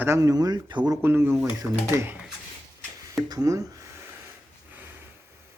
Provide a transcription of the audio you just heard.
바닥용을 벽으로 꽂는 경우가 있었는데, 제품은.